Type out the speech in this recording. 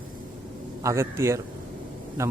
Agathiyar.